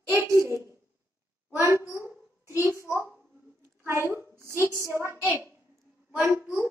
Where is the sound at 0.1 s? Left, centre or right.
Right.